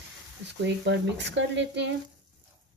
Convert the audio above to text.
इसको एक बार मिक्स कर लेते हैं।